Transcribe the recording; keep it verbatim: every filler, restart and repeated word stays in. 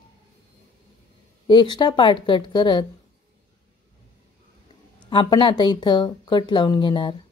Extra part cut करत आपण आता इथं कट लावून घेणार.